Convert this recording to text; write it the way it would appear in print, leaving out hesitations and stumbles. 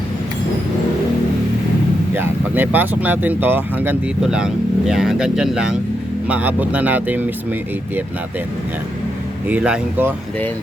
Yan, pag naipasok natin to, hanggang dito lang, yan, hanggang dyan lang, maabot na natin mismo yung ATF natin. Yan. Hihilahin ko, then.